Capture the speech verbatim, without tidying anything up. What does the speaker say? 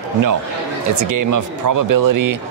No, it's a game of probability.